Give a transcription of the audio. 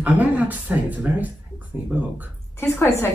Am I allowed to say it's a very sexy book? It is quite sexy.